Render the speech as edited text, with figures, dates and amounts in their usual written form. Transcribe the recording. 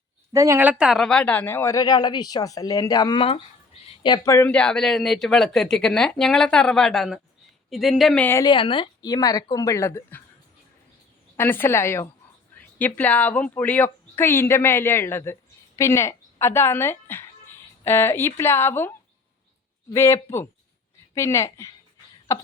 ഇത് ഞങ്ങളെ തറവാടാണ്. ഓരോരാളെ വിശ്വാസമല്ലേ. എന്റെ അമ്മ എപ്പോഴും രാവിലെ എഴുന്നേറ്റ് വിളക്ക് കത്തിക്കുന്ന ഞങ്ങളെ തറവാടാണ്. ഇതിന്റെ മേലെയാണ് ഈ മരക്കൊമ്പുള്ളത്. മനസ്സിലായോ? ഈ പ്ലാവും പുളിയൊക്കെ ഇതിന്റെ മേലെയാണ് ഉള്ളത്. പിന്നെ അതാണ് ഈ പ്ലാവും വേപ്പും. പിന്നെ.